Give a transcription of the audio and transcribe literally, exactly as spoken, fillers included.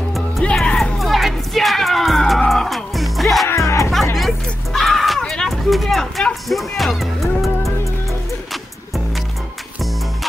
Yeah! Let's go! Yeah! Ah! That's two nil! That's two nil!